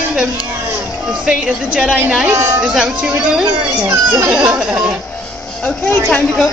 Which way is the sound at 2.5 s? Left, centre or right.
Centre.